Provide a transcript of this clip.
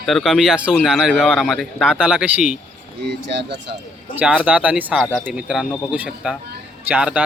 तर कमी जास्त होऊन जाणार आहे व्यवहारामध्ये. दाताला कशी? ही चार दात, सहा. चार दात आणि सहा दात आहे मित्रांनो, बघू शकता. चार दात.